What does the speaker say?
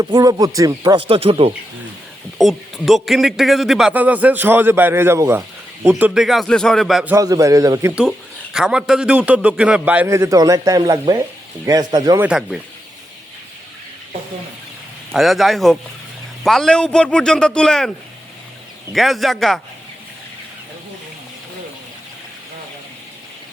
পূর্ব পশ্চিম প্রস্থ ছোট, দক্ষিণ দিক থেকে যদি বাতাস আসে সহজে বাইরে হয়ে যাবো গা, উত্তর দিকে আসলে সহজে বাইরে হয়ে যাবে। কিন্তু খামারটা যদি উত্তর দক্ষিণ হয় বাইরে হয়ে যেতে অনেক টাইম লাগবে, গ্যাসটা জমে থাকবে। আচ্ছা যাই হোক, পারলে উপর পর্যন্ত তুলেন গ্যাস জায়গা।